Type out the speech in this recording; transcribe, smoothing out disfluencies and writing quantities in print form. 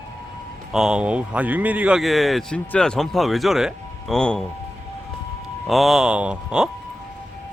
아, 6mm 가게 진짜 전파 왜 저래? 어?